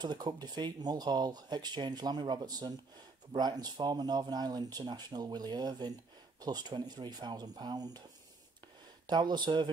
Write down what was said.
After the cup defeat, Mulhall exchanged Lammy Robertson for Brighton's former Northern Ireland international Willie Irvine, plus £23,000. Doubtless Irvine